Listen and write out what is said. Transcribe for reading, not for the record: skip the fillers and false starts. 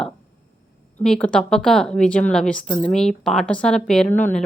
మీకు తప్పక విజయం లభిస్తుంది. మీ పాఠశాల పేరును.